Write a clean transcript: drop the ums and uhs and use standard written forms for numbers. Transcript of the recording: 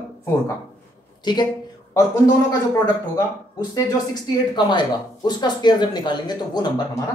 4 का, ठीक है। और उन दोनों का जो प्रोडक्ट होगा उससे जो 68 कम आएगा उसका स्क्वायर जब निकालेंगे तो वो नंबर हमारा।